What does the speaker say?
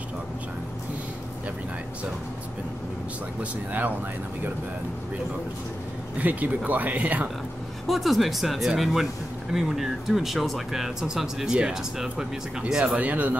Talking China every night. So we've been just like listening to that all night, and then we go to bed and read a book or something. Keep it quiet. Yeah. Well, it does make sense. Yeah. I mean, when you're doing shows like that, sometimes it is good just to put music on the side. Yeah, by the end of the